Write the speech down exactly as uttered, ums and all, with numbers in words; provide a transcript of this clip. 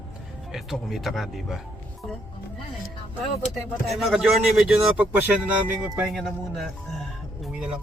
Eto, kumita ka, di ba? Ay, mapunta pa tayo. Eh mga ka-journey, medyo napagpasya na namin magpahinga na muna. Ah, uwi na lang.